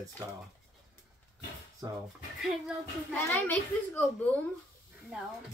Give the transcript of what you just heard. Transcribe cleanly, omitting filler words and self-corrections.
Style. So. Can I make this go boom? No.